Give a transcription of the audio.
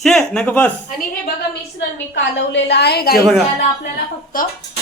शे नका बस. आणि हे बघा, मिश्रण मी कालवलेलं आहे. हे बघा. याला आपल्याला फक्त.